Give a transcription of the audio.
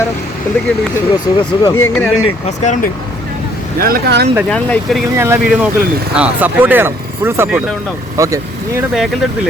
എന്തൊക്കെയുണ്ട് വിശേഷം? സുഖം സുഖം. നീ എങ്ങനെയാണ്? നമസ്കാരമുണ്ട്. ഞാൻ കാണുന്നുണ്ട്, ഞാൻ ലൈക്ക് അടിക്കുന്നു, ഞാൻ വീഡിയോ നോക്കലുണ്ട്. ആ, സപ്പോർട്ട് ചെയ്യണം, ഫുൾ സപ്പോർട്ട്. ഉണ്ടാവും. ഓക്കെ. നീ ഇവിടെ ബാക്കിലത്തെ എടുത്തില്ലേ?